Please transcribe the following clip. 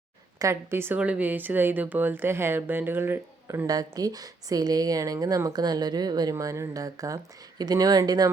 Cut പീസുകൾ ഉപയോഗിച്ച് ഇതുപോലത്തെ ഹെയർ ബാൻഡുകൾ ഉണ്ടാക്കി സെയിൽ ചെയ്യുകയാണെങ്കിൽ നമുക്ക് നല്ലൊരു വരുമാനം ഉണ്ടാക്കാം. ഇതിനു വേണ്ടി.